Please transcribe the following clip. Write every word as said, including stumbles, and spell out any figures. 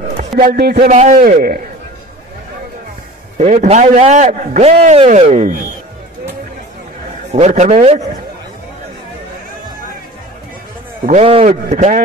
जल्दी से भाई, एट फाइव है। Good good service, good.